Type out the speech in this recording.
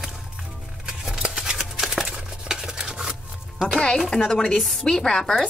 Okay, another one of these sweet wrappers.